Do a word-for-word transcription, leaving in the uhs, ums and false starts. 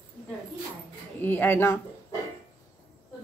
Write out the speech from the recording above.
ई आईना।